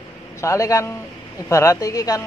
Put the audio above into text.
Soalnya kan ibaratnya iki kan.